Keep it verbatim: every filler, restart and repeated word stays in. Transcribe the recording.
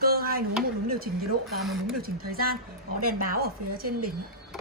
Cơ hai núm, một núm điều chỉnh nhiệt độ và một núm điều chỉnh thời gian, có đèn báo ở phía trên đỉnh.